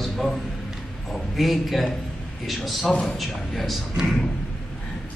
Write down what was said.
A béke és a szabadság jelszavával.